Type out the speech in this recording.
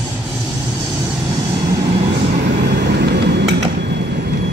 (no speech)